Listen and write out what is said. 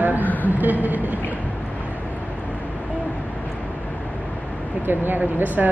Coi chừng nha, coi chừng nó sơ.